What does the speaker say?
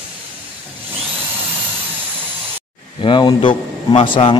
Ya, untuk masang